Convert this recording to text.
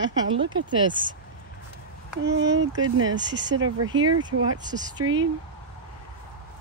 Look at this. Oh, goodness. You sit over here to watch the stream.